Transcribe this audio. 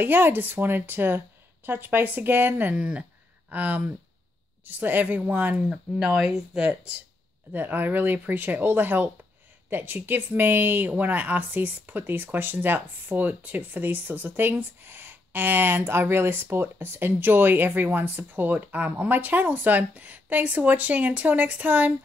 Yeah, I just wanted to touch base again and just let everyone know that I really appreciate all the help that you give me when I put these questions out for these sorts of things. And I really enjoy everyone's support on my channel. So thanks for watching. Until next time.